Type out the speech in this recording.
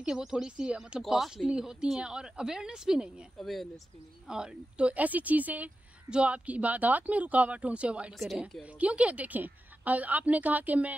कि वो थोड़ी सी मतलब कॉस्टली होती हैं और अवेयरनेस भी नहीं है। अवेयरनेस भी नहीं। और तो ऐसी चीज़ें जो आपकी इबादत में रुकावट हो, उनसे अवॉइड करें, क्योंकि देखें, आपने कहा कि मैं।